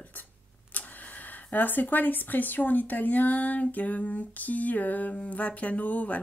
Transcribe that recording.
Alors, c'est quoi l'expression en italien qui va piano va